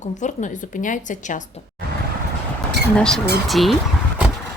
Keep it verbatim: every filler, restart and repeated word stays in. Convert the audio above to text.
Комфортно і зупиняються часто. Наш водій.